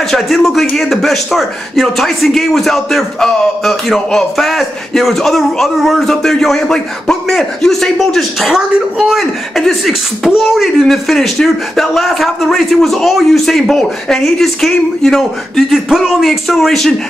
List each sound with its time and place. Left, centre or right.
0.0 s speech: centre